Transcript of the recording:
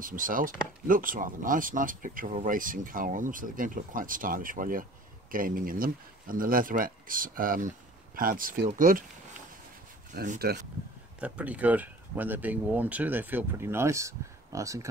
Themselves. Looks rather nice. Nice picture of a racing car on them, so they're going to look quite stylish while you're gaming in them. And the Leatherex pads feel good, and they're pretty good when they're being worn too. They feel pretty nice, nice and